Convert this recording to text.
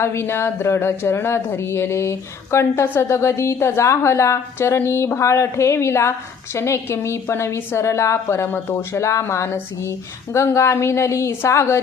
Win दृढ चरण धरियले. कंठ सदगदित जाहला, चरणी भाळ ठेविला. क्षणेक मी पण विसरला, परमतोषला मानसी. गंगा मिनली सागरी.